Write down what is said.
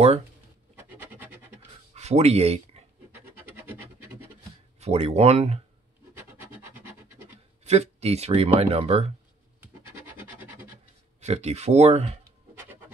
48, 41, 53, my number, 54,